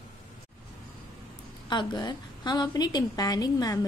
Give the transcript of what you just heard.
अगर हम अपनी टिम्पैनिक।